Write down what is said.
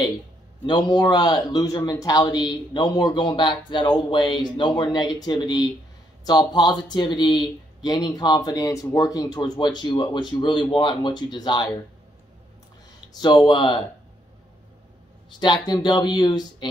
No more loser mentality. No more going back to that old ways. No more negativity. It's all positivity, gaining confidence, working towards what you really want and what you desire. So stack them W's.